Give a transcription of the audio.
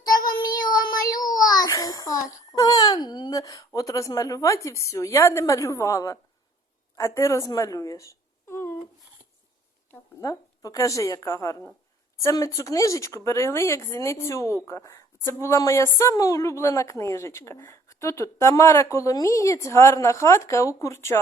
Треба мені малювати хатку. От розмалювати і все. Я не малювала, а ти розмалюєш. Да? Покажи, яка гарна. Це ми цю книжечку берегли як зіницю ока. Це була моя сама улюблена книжечка. Хто тут? Тамара Коломієць, "Гарна хатка у курча".